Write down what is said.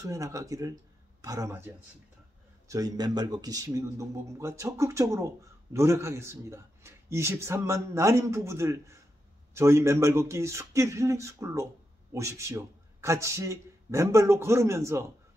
나가기를 바람하지 않습니다. 저희 맨발 걷기 시민운동본부가 적극적으로 노력하겠습니다. 23만 난임 부부들 저희 맨발 걷기 숲길 힐링스쿨로 오십시오. 같이 맨발로 걸으면서.